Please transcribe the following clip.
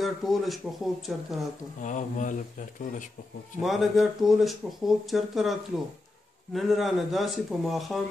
ټوله شپه خوب چرته راتلو. ماله بیا ټوله شپه خوب. ماله بیا ټوله شپه خوب چرته راتلو، نن رانه داسې په ماښام.